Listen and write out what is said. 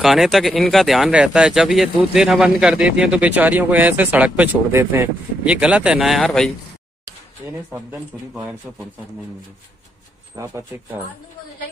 खाने तक इनका ध्यान रहता है। जब ये दूध देना बंद कर देती हैं तो बेचारियों को ऐसे सड़क पे छोड़ देते हैं। ये गलत है ना यार भाई। ये सब दिन पूरी बाहर से फुर्सत नहीं मिली, क्या पता क्या है।